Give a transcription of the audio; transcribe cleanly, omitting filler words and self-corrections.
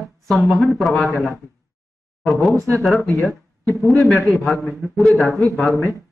संवहन प्रवाह कहलाती है। और होम्स ने तर्क दिया कि पूरे मेटल भाग में, पूरे धात्विक भाग में